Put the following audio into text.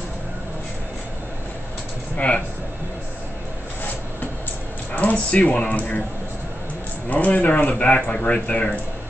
Alright. I don't see one on here. Normally they're on the back, like right there.